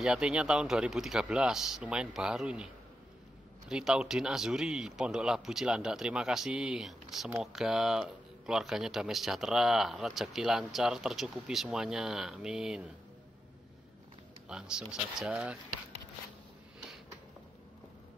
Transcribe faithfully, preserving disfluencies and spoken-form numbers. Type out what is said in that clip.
Y A T-nya tahun dua ribu tiga belas, lumayan baru ini. Ritaudin Azuri, Pondok Labu Cilandak, terima kasih. Semoga keluarganya damai sejahtera, rezeki lancar, tercukupi semuanya. Amin. Langsung saja.